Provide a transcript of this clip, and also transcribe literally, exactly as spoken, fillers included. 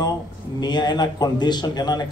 Μια, ένα condition για να είναι.